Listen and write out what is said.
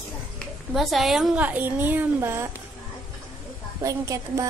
Mbak, saya nggak ini ya, Mbak. Lengket banget.